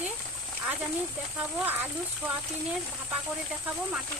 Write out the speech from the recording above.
আজ আমি দেখাবো আলু সোয়াবিনের ভাপা করে দেখাবো মাটির।